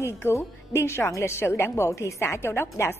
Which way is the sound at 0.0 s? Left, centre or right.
Left.